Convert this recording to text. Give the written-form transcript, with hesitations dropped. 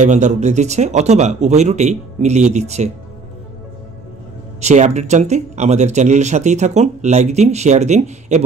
গাইবান্ধা রুটে দিচ্ছে অথবা উভয় রুটেই মিলিয়ে দিচ্ছে। সেই আপডেট জানতে আমাদের চ্যানেলের সাথেই থাকুন, লাইক দিন, শেয়ার দিন এবং।